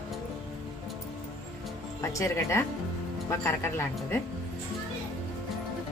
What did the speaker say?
పచ్చెరగడ్డ బాగా కరకరలాడుతుంది.